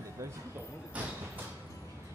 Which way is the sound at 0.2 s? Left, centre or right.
Right.